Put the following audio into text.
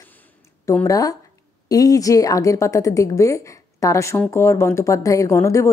তোমরা এই যে আগের পাতাতে দেখবে তারাশঙ্কর বন্দ্যোপাধ্যায়ের গণদেবতা।